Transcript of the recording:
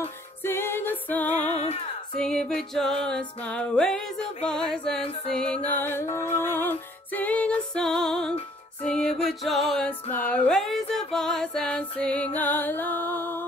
Sing a song, sing it with joy and smile. Raise your voice and sing along. Sing a song, sing it with joy and smile. Raise your voice and sing along.